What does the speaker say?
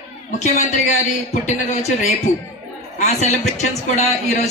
ముఖ్యమంత్రి గారి పుట్టినరోజు రేపు, ఆ సెలబ్రేషన్స్ కూడా ఈరోజు.